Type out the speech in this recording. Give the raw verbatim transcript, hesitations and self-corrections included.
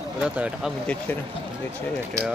Đó tới đó mình chơi chơi mình chơi chơi.